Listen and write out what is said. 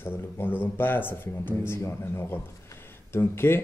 On ne le donne pas, ça fait longtemps ici en Europe. Donc,